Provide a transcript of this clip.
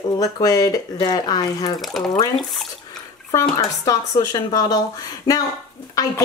Liquid that I have rinsed from our stock solution bottle. Now, I